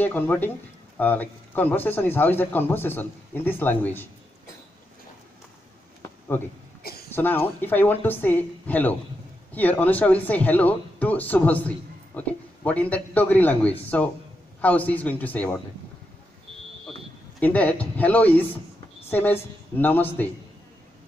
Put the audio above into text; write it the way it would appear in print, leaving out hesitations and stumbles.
Converting, like conversation is, how is that conversation in this language? Okay, so now if I want to say hello, here Anushka will say hello to Subhasri, okay, but in that Dogri language. So how she is going to say about that? Okay. In that, hello is same as namaste.